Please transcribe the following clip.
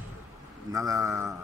Nada.